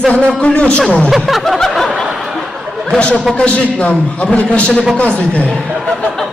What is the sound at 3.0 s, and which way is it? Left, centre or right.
Speech, left.